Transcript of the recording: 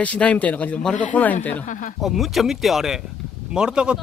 しないみたいな感じで丸が来ないみたいな。あ、むっちゃ見てあれ。丸太が。